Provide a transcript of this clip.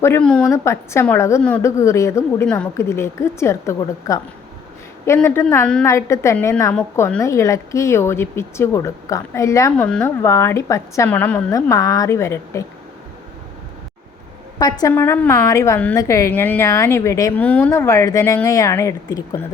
ഒരു 3 പച്ചമുളക് നുടുകീറിയതും കൂടി നമുക്കിതിലേക്ക് ചേർത്ത് കൊടുക്കാം. എന്നിട്ട് നന്നായിട്ട് തന്നെ നമുക്കൊന്ന് ഇളക്കി യോജിപ്പിച്ച് കൊടുക്കാം. എല്ലാം ഒന്ന് വാടി പച്ചമണം ഒന്ന് മാറി വരട്ടെ. പച്ചമണം മാറി വന്നു കഴിഞ്ഞാൽ ഞാനിവിടെ 3 വഴുതനങ്ങയാണ് എടുത്തിരിക്കുന്നത്.